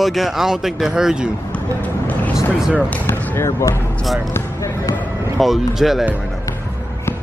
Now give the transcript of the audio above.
Again, I don't think they heard you. It's 3-0. Air barking tire. Oh, you jet lag right now.